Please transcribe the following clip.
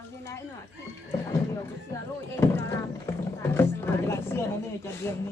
Sưa nó ni cha riêng.